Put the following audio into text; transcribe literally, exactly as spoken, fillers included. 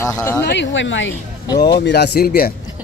Ajá. No, hijo de maíz. No, mira, Silvia.